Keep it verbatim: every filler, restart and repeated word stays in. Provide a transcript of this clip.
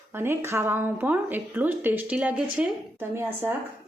અને ખાવામાં પણ એટલું જ ટેસ્ટી લાગે છે. તમે આ શાક